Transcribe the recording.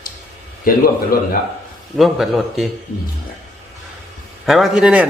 เขียนร่วมกันร่วมแล้ว ร่วมกันโลดติ ให้ว่าที่แน่ๆ